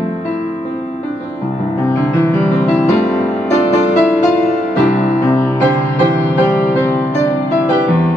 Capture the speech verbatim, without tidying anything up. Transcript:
(no speech)